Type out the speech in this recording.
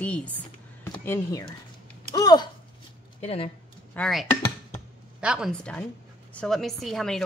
These in here. Ugh! Get in there. All right. That one's done. So let me see how many do